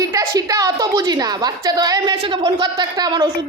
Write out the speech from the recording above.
এটা সেটা অত বুঝি না, বাচ্চা তো। এই মেয়েকে ফোন করতো একটা, আমার ওষুধ।